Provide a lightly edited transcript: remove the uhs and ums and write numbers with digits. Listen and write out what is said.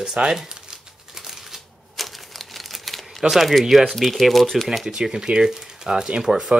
The side. You also have your USB cable to connect it to your computer to import photos.